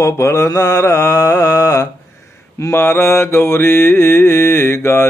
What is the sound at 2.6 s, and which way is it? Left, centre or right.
Mantra, left.